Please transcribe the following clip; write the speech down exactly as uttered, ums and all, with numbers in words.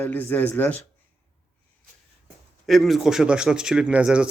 Dəyərli izləyicilər, evimiz qoşa daşla tikilib, nəzərdə.